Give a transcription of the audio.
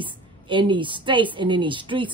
In these states and in these streets.